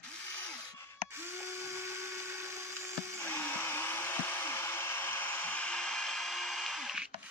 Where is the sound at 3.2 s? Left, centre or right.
Left.